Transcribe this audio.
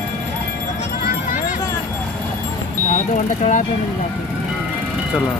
आधो घंटा चौराहे पे मिल जाती है। चलो।